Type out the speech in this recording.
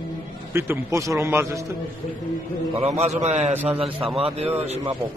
Πείτε μου πώς ονομάζεστε. Ονομάζομαι Σάντζαλη Σταμάτιος, είμαι από